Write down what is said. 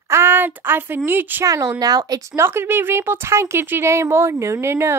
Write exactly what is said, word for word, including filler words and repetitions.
And I have a new channel now. It's not going to be Rainbow Tank Engine anymore. No, no, no.